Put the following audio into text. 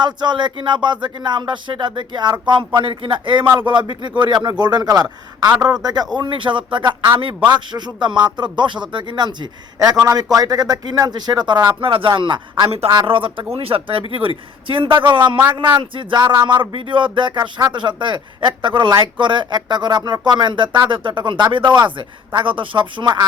মাল চলে কিনা বাজে কিনা আমরা সেটা দেখি, আর কোম্পানির কিনা এই মালগুলো বিক্রি করি আপনার গোল্ডেন কালার 18 থেকে 19 হাজার টাকা। আমি বাক্স সুদ্ধা মাত্র 10,000 টাকা কিনে আনছি। এখন আমি কয় টাকা দিয়ে কিনে আনছি সেটা তো আর আপনারা জানেন না। আমি তো 18,000 টাকা 19,000 টাকা বিক্রি করি। চিন্তা করলাম মাগনা আনছি, যারা আমার ভিডিও দেখার সাথে সাথে একটা করে লাইক করে, একটা করে আপনারা কমেন্ট দেয়, তাদের তো একটা কোন দাবি দেওয়া আছে, তাকে তো সবসময়।